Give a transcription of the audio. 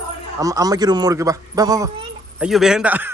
അമ്മയ്ക്കൊരു ഉമ്മ കൊടുക്ക്. ബാ ബാ ബാ. അയ്യോ വേണ്ട.